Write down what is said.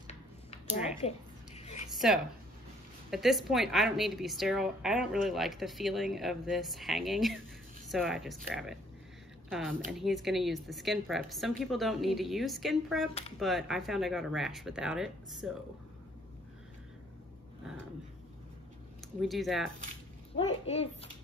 All right. So at this point, I don't need to be sterile. I don't really like the feeling of this hanging, so I just grab it. And he's gonna use the skin prep. Some people don't need to use skin prep, but I found I got a rash without it. So we do that. What is?